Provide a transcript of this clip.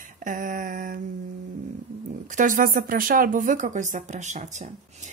Ktoś was zaprasza albo wy kogoś zapraszacie.